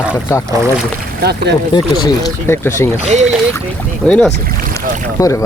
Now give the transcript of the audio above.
একটা চাকা বাজে, একটা শিং, একটা শিং আছে, ওই না আছে। ওরে।